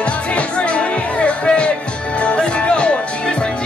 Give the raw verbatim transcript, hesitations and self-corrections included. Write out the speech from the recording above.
Team Green, we in here, baby. Let's go. Mister